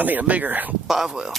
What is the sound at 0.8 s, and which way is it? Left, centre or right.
Speech, centre.